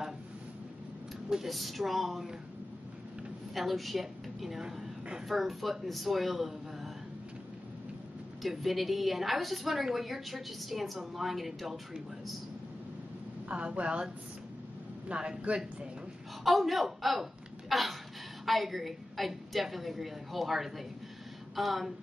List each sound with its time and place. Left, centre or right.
1.3 s a woman's voice: centre
3.5 s a woman's voice: centre
8.4 s a woman's voice: centre
13.5 s speech: right
15.0 s speech: right
16.4 s a woman's voice: centre